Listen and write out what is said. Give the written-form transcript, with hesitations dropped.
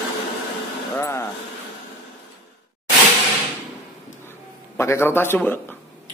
Nah. Pakai kertas coba.